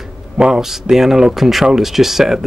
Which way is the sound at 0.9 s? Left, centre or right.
Centre.